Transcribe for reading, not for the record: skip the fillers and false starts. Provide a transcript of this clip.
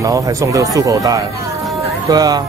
然后还送这个束口袋。对啊。